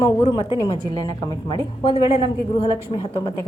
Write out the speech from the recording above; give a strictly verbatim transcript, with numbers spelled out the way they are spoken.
ಊರು ಮತ್ತು ನಿಮ್ಮ ಜಿಲ್ಲೆನ ಕಮೆಂಟ್ ಮಾಡಿ. ಒಂದು ವೇಳೆ ನಮಗೆ ಗೃಹಲಕ್ಷ್ಮಿ ಹತ್ತೊಂಬತ್ತನೇ.